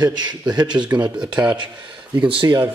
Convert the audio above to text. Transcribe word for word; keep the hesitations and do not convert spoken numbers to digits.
Hitch, the hitch is gonna attach. You can see I've